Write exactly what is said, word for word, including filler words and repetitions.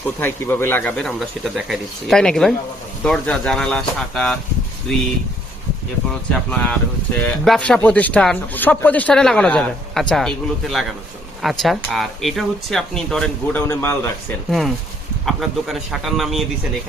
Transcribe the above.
কোথায় কিভাবে লাগাবেন আমরা সেটা দেখাই দিচ্ছি। তাই নাকি ভাই? দরজা, জানালা, শাটার, গ্রিল, এরপর হচ্ছে আপনার হচ্ছে ব্যবসা প্রতিষ্ঠান, সব প্রতিষ্ঠানে লাগানো যাবে। আচ্ছা, এগুলোতে লাগানোর জন্য। আচ্ছা। আর এটা হচ্ছে আপনি ধরেন গোডাউনে মাল রাখছেন, হুম, আপনার দোকানে শাটার নামিয়ে দিছেন।